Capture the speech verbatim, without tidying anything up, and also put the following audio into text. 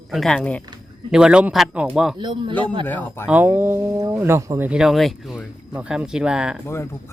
ข้างๆเนี่ยหรือว่าลมพัดออกบ่ ลม ล่มแล้วเอาไป เอาเนาะพ่อแม่พี่น้องเอ้ย โดย บอกคำคิดว่า บ่แม่นผู้